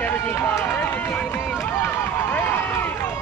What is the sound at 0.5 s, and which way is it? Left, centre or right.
Run, left.